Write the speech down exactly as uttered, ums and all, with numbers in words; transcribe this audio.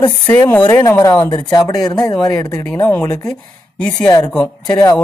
Same ஒரே நம்பராக வந்துருச்சு. அப்படி இருந்தால் இது மாதிரி எடுத்துக்கிட்டிங்கன்னா உங்களுக்கு ஈஸியாக இருக்கும். சரியா?